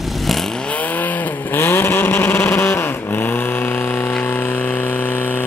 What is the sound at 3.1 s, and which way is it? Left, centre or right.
Chainsaw, left.